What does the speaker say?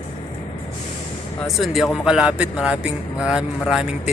Kaso hindi ako makalapit, maraming maraming maraming.